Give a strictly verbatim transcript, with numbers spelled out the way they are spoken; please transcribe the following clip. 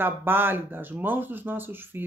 Trabalho das mãos dos nossos filhos.